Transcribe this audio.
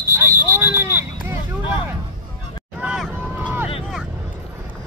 Hey, Gordy, you can't do that.